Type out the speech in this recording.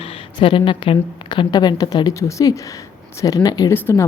శరణ్య కంట వెంట తడి చూసి, శరణ్య ఏడుస్తున్నావా?